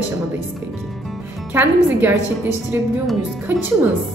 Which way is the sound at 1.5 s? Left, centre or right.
Centre.